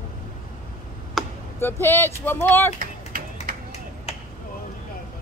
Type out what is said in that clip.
Good pitch. One more.